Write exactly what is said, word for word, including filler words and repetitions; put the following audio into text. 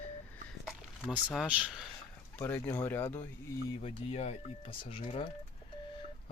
Масаж переднього ряду і водія, і пасажира.